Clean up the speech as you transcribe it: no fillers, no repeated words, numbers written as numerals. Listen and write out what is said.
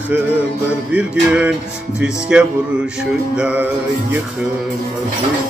Yıkılır bir gün, fiske vuruşuyla yıkılır bir.